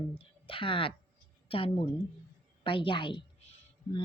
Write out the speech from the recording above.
ถาดจานหมุน ใบใหญ่